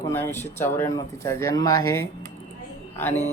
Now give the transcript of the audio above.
1994 तिचा जन्म आहे आणि.